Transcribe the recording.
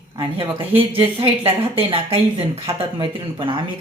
आणि हे बघा, हे जे साईडला राहते ना, काही जण खातात मैत्रीण, पण आम्ही.